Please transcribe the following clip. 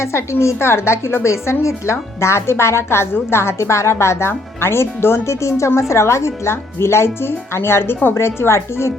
यासाठी मी इथं अर्धा किलो बेसन घेतलं, 10 ते 12 काजू, 10 ते 12 बदाम आणि 2 ते 3 चमच रवा घेतला, विलायची आणि अर्धी खोबऱ्याची वाटी घेतली.